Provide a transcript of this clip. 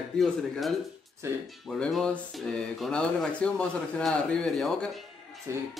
Activos en el canal. Sí. Volvemos con una doble reacción. Vamos a reaccionar a River y a Boca. Sí.